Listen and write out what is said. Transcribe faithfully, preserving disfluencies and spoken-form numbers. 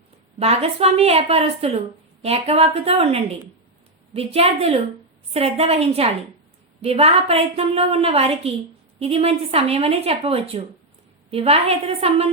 భాగస్వామి వ్యాపారస్తులు ఏకవాక్కుతో ఉండండి. విద్యార్థులు శ్రద్ధ వహించాలి. వివాహ ప్రయత్నంలో ఉన్న వారికి ఇది మంచి సమయమని చెప్పవచ్చు. వివాహేతర సంబంధం.